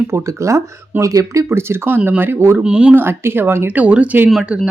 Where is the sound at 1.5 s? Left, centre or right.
Right.